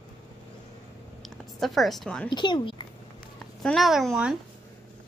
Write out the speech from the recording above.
That's the first one. You can't read. That's another one.